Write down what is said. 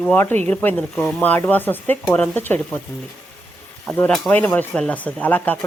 Water ఎగిరిపోయింది అనుకో, మాడు వాసన వస్తే కూర అంతా చెడిపోతుంది, అదో రకమైన స్మెల్ వస్తుంది. అలా కాకుండా.